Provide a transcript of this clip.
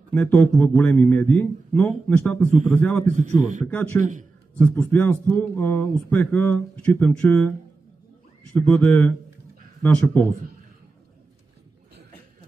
Не толкова големи медии, но нещата се отразяват и се чуват. Така че с постоянство успеха считам, че ще бъде в наша полза.